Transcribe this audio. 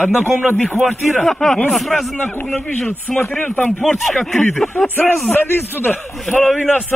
Однокомнатная квартира. Он сразу на кухню вышел, смотрел, там форточка открыта. Сразу залез туда, половина.